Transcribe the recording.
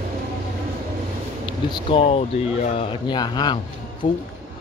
This called the nhà hàng Phú.